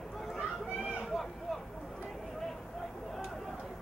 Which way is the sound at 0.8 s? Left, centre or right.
Centre.